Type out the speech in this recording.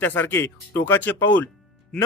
त्यासारखे टोकाचे पाऊल न.